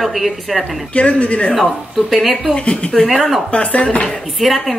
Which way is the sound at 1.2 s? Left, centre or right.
Left.